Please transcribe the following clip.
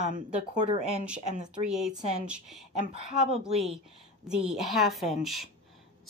The 1/4 inch and the 3/8 inch, and probably the 1/2 inch.